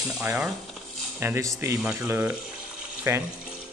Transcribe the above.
IR, and this is the modular fan.